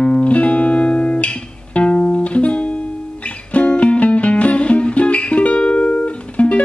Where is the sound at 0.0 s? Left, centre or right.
Left.